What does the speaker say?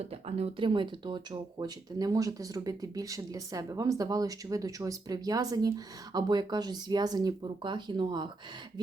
А не отримуєте того, чого хочете, не можете зробити більше для себе. Вам здавалося, що ви до чогось прив'язані або, як кажуть, зв'язані по руках і ногах.